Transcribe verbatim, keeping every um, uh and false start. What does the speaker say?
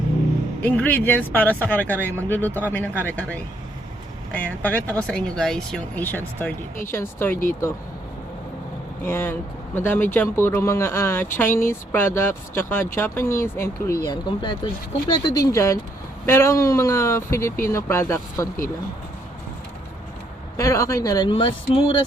Ingredients para sa kare-kare. Magluluto kami ng kare-kare. Ayan, pakita ko sa inyo guys yung Asian store dito. Asian store dito. Ayan, madami dyan puro mga ah, Chinese products, tsaka Japanese and Korean. Kompleto, kompleto din dyan. Pero ang mga Filipino products, konti lang. Pero okay na rin. Mas mura.